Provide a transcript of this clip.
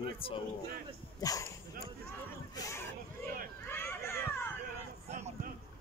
Ovo.